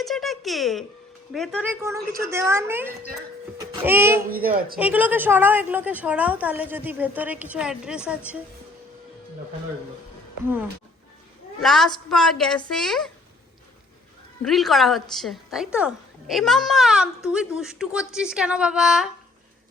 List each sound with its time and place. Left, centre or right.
0.0 s a woman's voice: centre
4.3 s a woman's voice: right
4.8 s a woman's voice: centre
11.6 s a woman's voice: centre
14.4 s a woman's voice: centre